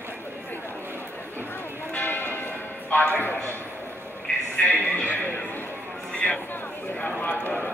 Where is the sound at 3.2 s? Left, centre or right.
Left.